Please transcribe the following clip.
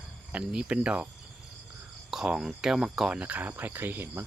อันนี้เป็นดอก ของแก้วมังกรนะครับ ใครเคยเห็นบ้าง